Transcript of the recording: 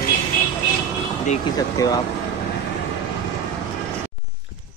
देख ही सकते हो आप।